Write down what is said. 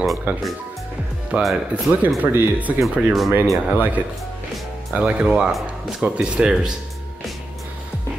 World countries. But it's looking pretty Romania. I like it. I like it a lot. Let's go up these stairs.